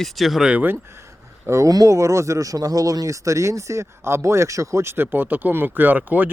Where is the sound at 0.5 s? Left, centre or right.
Right.